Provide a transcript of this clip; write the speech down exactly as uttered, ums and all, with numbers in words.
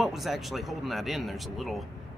What was actually holding that in, there's a little